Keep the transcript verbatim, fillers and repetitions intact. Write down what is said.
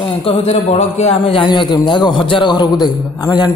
ଅଙ୍କ ଭିତରେ ବଡ଼ କିଏ ଆମେ ଜାଣିବା କେମିତି? ଆଗ ହଜାର ଘରକୁ ଦେଖିବା। ଆମେ ଜାଣି।